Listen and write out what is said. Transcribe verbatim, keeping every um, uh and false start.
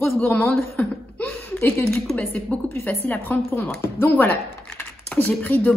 Grosse gourmande et que du coup bah, c'est beaucoup plus facile à prendre pour moi. Donc voilà, j'ai pris deux.